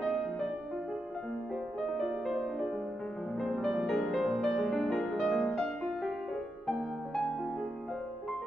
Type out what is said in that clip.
(no speech)